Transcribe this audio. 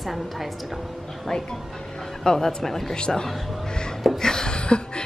Sanitized it all. Like, oh, that's my licorice though.